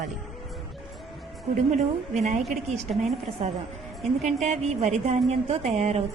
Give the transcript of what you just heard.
కుడుములు వినాయకుడికి ఇష్టమైన ప్రసాదం. ఎందుకంటే అవి వరి ధాన్యంతో తయారవుతాయి.